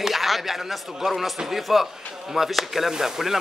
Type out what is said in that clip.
اي حاجة، إحنا ناس تجار وناس نظيفة وما فيش الكلام ده كلنا.